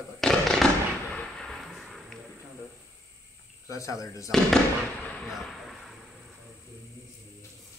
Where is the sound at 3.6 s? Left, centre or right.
Left.